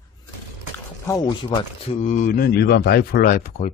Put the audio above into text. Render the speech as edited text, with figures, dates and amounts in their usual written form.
파워 50W는 일반 bipolar HIFU 거의.